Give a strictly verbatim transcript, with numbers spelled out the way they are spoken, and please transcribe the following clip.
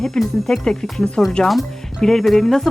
Hepinizin tek tek fikrini soracağım. Bilal bebeğimi nasıl